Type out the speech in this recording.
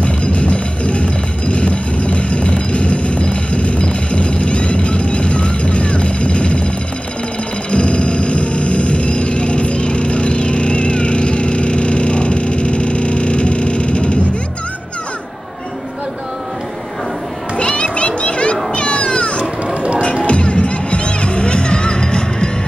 成績発表。